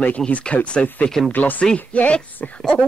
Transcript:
Making his coat so thick and glossy. Yes. Oh,